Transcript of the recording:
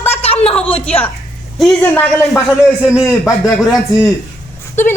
কাম নহ'ব এতিয়া। কি যে নাগালেণ্ড ভাষা লৈ আহিছে, আমি বাধ্য করে আনছি। তুমি।